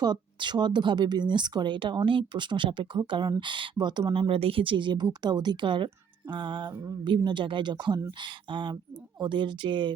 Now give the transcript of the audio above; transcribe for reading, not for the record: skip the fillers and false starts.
সৎভাবে বিজনেস করে, এটা অনেক প্রশ্ন সাপেক্ষ। কারণ বর্তমানে আমরা দেখেছি যে ভোক্তা অধিকার বিভিন্ন জায়গায় যখন ওদের যে।